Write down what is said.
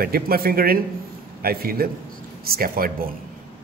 I dip my finger in, I feel the scaphoid bone.